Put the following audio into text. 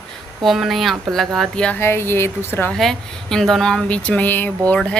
वो मैंने यहाँ पर लगा दिया है। ये दूसरा है, इन दोनों में बीच में ये बोर्ड है।